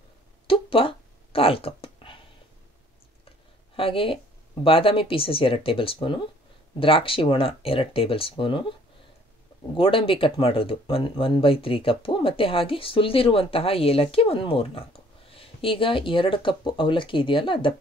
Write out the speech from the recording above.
ತುಪ್ಪ 1/4 ಕಪ್, ಹಾಗೆ ಬಾದಾಮಿ pieces 2 table spoon, ದ್ರಾಕ್ಷಿ ಒಣ 2 ಟೇಬಲ್ ಸ್ಪೂನು, ಗೋಡಂಬಿ ಕಟ್ ಮಾಡೋದು 1/3 ಕಪ್ಪು, ಮತ್ತು ಹಾಗೆ ಸುಲಿದಿರುವಂತಹ ಏಲಕ್ಕಿ ಒಂದು 3-4. ಈಗ 2 ಕಪ್ಪು ಅವಲಕ್ಕಿ ಇದೆಯಲ್ಲ, ದಪ್ಪ.